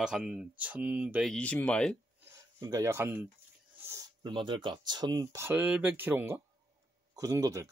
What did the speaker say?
한 1120마일? 그러니까 약 한 얼마 될까? 1800km인가? 그 정도 될.